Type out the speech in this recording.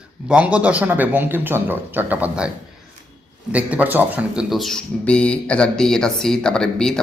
বঙ্গদর্শন হবে বঙ্কিমচন্দ্র চট্টোপাধ্যায়। দেখতে পাচ্ছ অপশন কিন্তু বি, এটা ডি, এটা সি, তারপরে বি,